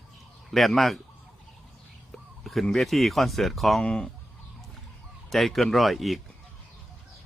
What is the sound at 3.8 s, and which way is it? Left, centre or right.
Speech, centre.